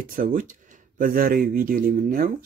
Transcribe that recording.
ቤተሰቦች፣ በዛሬው ቪዲዮ ላይ የምናየው